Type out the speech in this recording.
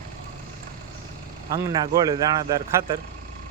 અંગના ગોળ દાણાદાર ખાતર.